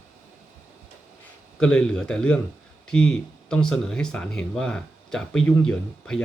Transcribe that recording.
ก็เลยเหลือแต่เรื่องที่ต้องเสนอให้ศาลเห็นว่าจะไปยุ่งเหยิงพย